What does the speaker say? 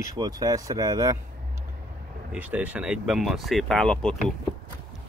Is volt felszerelve, és teljesen egyben van, szép állapotú.